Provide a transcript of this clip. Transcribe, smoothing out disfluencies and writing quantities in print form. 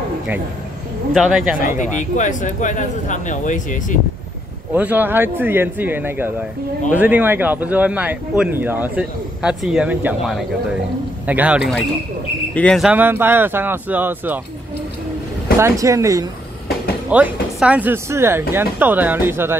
可以，你知道在讲哪一个吗？弟弟怪虽怪，但是他没有威胁性。我是说他会自言自语那个，对，不是另外一个，不是会卖问你的哦，是他自己在那边讲话那个，对，那个还有另外一个。1点3分，823号424哦，3000哦，34哎，平安豆的绿色在。